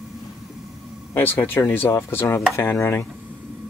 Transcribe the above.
I'm just going to turn these off because I don't have the fan running.